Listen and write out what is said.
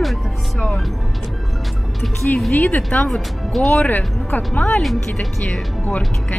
Это все. Такие виды, там вот горы, ну как маленькие такие горки, конечно.